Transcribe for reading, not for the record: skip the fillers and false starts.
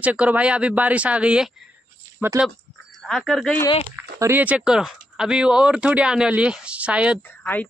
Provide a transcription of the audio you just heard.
Check करो भाई, अभी बारिश आ गई है, मतलब आकर गई है। और ये चेक करो, अभी और थोड़ी आने वाली है शायद। आई।